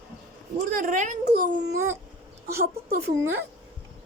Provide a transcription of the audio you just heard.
Burada Ravenclaw'un mu, Hufflepuff'un mu?